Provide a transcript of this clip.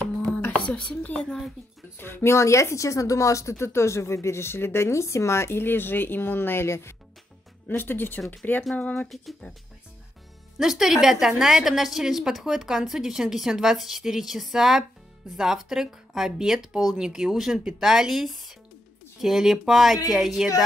А все, всем приятного аппетита. Милан, я, если честно, думала, что ты тоже выберешь или Даниссимо, или же Имунеле. Ну что, девчонки, приятного вам аппетита. Спасибо. Ну что, ребята, на этом наш челлендж подходит к концу. Девчонки, сегодня 24 часа. Завтрак, обед, полдник и ужин питались. Телепатия, еда.